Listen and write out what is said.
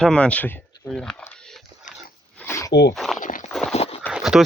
Ще менший. О, Хтось.